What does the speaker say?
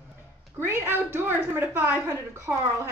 Great Outdoors, number to 500 of Carl.